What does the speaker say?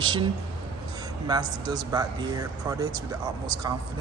Mazda does back their products with the utmost confidence.